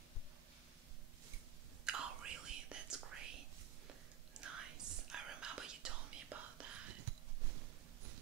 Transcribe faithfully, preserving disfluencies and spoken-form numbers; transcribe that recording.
Oh, really? That's great. Nice. I remember you told me about that.